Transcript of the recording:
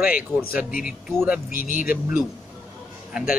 Records, addirittura vinile blu. Andate.